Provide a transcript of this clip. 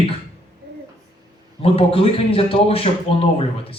Ми покликані для того, щоб оновлюватися.